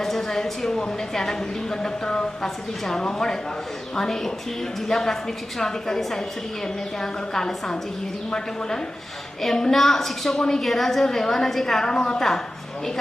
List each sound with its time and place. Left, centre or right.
0.0 s a woman's voice: centre
9.4 s a woman's voice: centre
11.9 s a woman's voice: centre